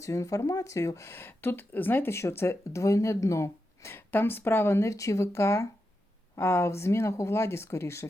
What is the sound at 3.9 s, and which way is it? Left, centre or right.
Speech, left.